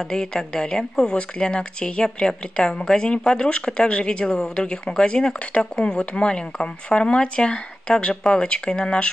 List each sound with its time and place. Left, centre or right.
0.1 s speech: centre